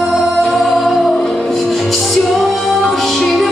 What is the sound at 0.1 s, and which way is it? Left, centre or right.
Music, centre.